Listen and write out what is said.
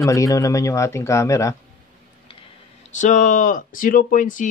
Malinaw naman yung ating camera. So, 0.0.